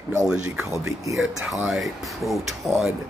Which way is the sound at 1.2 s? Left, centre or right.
Centre.